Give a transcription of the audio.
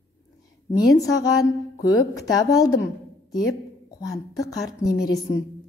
Мен саған көп кітап алдым, деп қуантты қарт немересін.